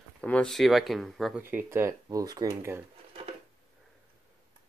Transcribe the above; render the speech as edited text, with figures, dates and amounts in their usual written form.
I'm going to see if I can replicate that blue screen again.